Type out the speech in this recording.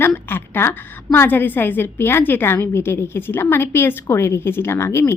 একটা মাঝারি সাইজের পেঁয়াজ, যেটা আমি বেটে রেখেছিলাম, মানে পেস্ট করে রেখেছিলাম আগে।